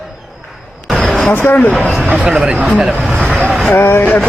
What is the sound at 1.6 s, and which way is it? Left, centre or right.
Speech, left.